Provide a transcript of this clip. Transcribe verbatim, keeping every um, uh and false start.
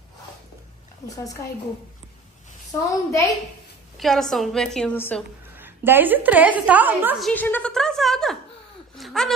O só descarregou. São dez. Que horas são? Vê aqui no seu. dez e treze, tá? Nossa, a gente ainda tá atrasada. Ah, não.